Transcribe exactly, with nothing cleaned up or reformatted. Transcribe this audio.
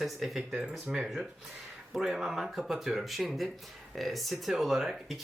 Ses efektlerimiz mevcut. Burayı hemen ben kapatıyorum. Şimdi e, site olarak iki